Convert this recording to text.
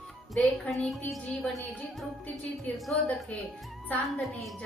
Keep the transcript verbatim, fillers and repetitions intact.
देखणी ती जीवने जी तृप्तीची तीर्थोदके चांदणे.